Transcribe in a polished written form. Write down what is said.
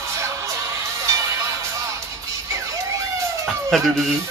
Aduh, aduh, aduh.